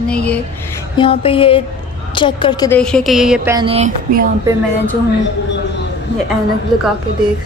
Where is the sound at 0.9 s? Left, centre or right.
Centre.